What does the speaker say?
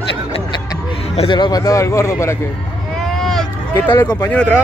Se lo ha mandado al gordo para que... ¿Qué tal el compañero de trabajo?